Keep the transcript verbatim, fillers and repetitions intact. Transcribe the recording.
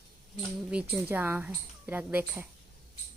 બીજું જ્યાં હે જરાક દેખાય.